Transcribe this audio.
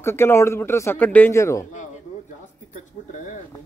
ಪಕ್ಕಕ್ಕೆಲ್ಲ ಹೊಡೆದು ಬಿಟ್ರೆ ಸಖತ್ ಡೇಂಜರು. ಅದು ಜಾಸ್ತಿ ಕಚ್ಬಿಟ್ರೆ.